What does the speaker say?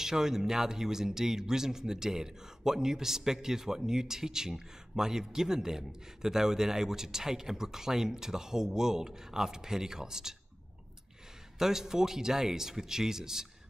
Shown them now that he was indeed risen from the dead? What new perspectives, what new teaching might he have given them that they were then able to take and proclaim to the whole world after Pentecost? Those 40 days with Jesus